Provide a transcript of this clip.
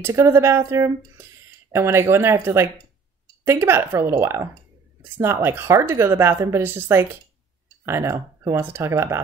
To go to the bathroom. And when I go in there, I have to like think about it for a little while. It's not like hard to go to the bathroom, but it's just like, I know who wants to talk about